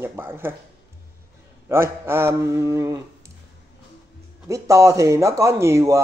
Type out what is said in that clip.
Nhật Bản ha. Rồi, Victor thì nó có nhiều.